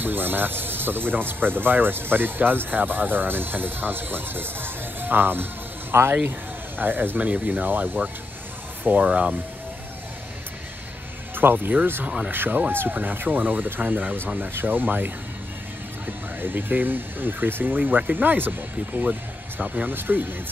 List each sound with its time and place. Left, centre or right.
0.0 s speech: right
7.2 s speech: right
9.0 s speech: right
11.3 s speech: right
12.7 s speech: right
16.3 s speech: right
19.6 s speech: right
19.9 s speech: right